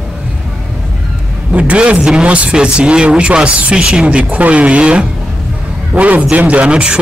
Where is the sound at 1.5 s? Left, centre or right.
Right.